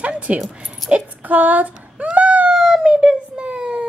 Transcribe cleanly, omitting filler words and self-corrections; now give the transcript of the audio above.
Attend to. It's called Mommy Business.